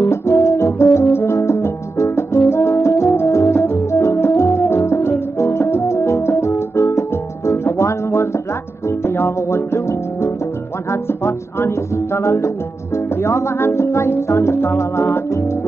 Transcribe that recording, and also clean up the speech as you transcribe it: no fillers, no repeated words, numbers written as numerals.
The one was black, the other was blue. One had spots on his tra-la-loo, the other had stripes on his tra-la-la too.